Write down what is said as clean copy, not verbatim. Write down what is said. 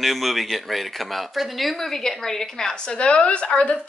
New movie getting ready to come out. For the new movie getting ready to come out. So those are the